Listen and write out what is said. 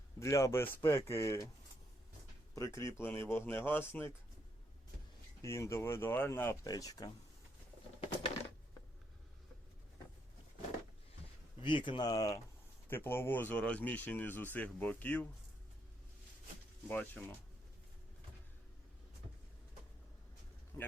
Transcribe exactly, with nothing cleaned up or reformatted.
Для безпеки прикріплений вогнегасник і індивідуальна аптечка. Вікна тепловозу розміщені з усіх боків. Бачимо.